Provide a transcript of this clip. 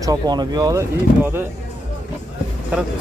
Choponi bu yoqda, и bu yoqda 40.